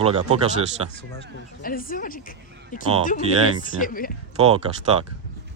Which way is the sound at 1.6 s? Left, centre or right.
Left.